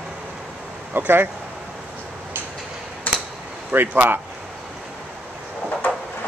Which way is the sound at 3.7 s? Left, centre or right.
Right.